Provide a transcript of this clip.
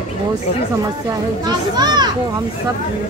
बहुत सी समस्या है जिसको हम सब।